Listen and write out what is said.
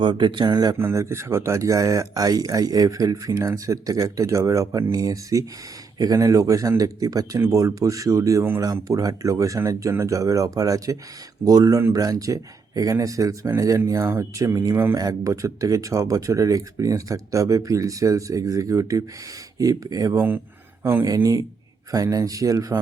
Update চ্যানেলে আপনাদেরকে স্বাগত। আজকে আইআইএফএল ফিনান্সের থেকে একটা জবের অফার নিয়ে এসেছি। এখানে লোকেশান দেখতেই পাচ্ছেন, বোলপুর, সিউড়ি এবং রামপুরহাট লোকেশনের জন্য জবের অফার আছে। গোল্ড লোন ব্রাঞ্চে এখানে সেলস ম্যানেজার নেওয়া হচ্ছে। মিনিমাম 1 বছর থেকে 6 বছরের এক্সপিরিয়েন্স থাকতে হবে field sales executive এবং any financial.